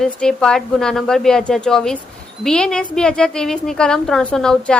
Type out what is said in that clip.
Step part ગુના number 2024 BNS 2023ની કલમ 309(4).